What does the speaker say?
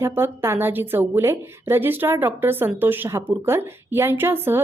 प्राध्यापक Tanaji Chougule, registrar doctor Santosh Shahapurkar यांच्यासह.